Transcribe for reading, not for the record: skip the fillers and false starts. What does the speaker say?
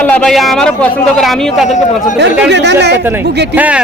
ভাই আমারও পছন্দ করে, আমিও তাদেরকে পছন্দ করি, কারণ কথা নাই। হ্যাঁ।